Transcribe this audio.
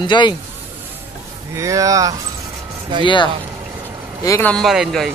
Enjoying? Yeah. एक number enjoying.